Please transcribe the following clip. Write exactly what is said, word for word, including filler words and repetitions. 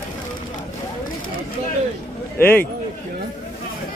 Ey.